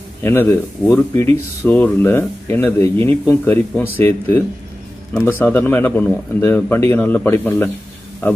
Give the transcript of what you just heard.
என்னது, ஒரு பிடி சோறில் என்னது இனிப்பும் கரிப்பும் சேர்த்து நம்ம சாதாரணமாக என்ன பண்ணுவோம், இந்த பண்டிகை நாளில் படைப்போம்ல.